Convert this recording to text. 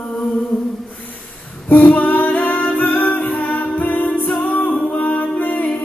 Whatever happens or what may.